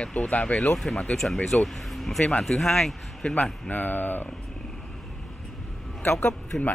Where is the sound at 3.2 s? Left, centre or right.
Left.